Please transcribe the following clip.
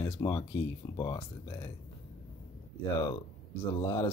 It's Marquis from Boston, man. Yo, there's a lot of